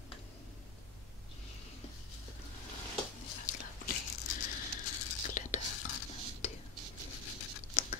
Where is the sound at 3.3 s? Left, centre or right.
Left.